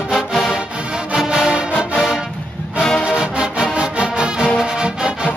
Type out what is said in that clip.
(no speech)